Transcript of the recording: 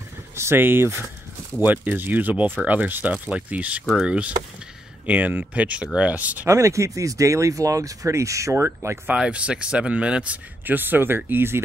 Save what is usable for other stuff like these screws and pitch the rest. I'm going to keep these daily vlogs pretty short, like 5, 6, 7 minutes, just so they're easy to